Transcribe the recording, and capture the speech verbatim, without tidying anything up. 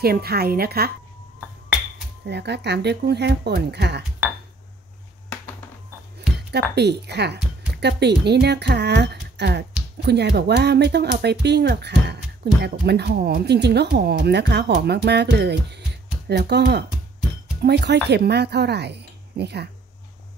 ทียมไทยนะคะ แล้วก็ตามด้วยกุ้งแห้งป่นค่ะ กะปิค่ะกะปินี้นะคะ คุณยายบอกว่าไม่ต้องเอาไปปิ้งหรอกค่ะคุณยายบอกมันหอมจริงๆแล้วหอมนะคะหอมมากๆเลย แล้วก็ ไม่ค่อยเค็มมากเท่าไหร่นี่ค่ะ